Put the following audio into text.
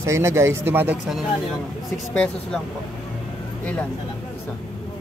So yun na guys, dumadagsa na naman yung mga 6 pesos lang po. Ilan? Isa.